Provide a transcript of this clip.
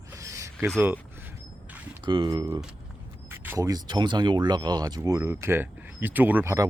그래서 그 거기 정상에 올라가 가지고 이렇게 이쪽으로 바라.